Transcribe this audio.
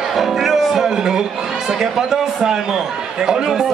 Cê é louco. Isso aqui é pra dançar, irmão. Olha o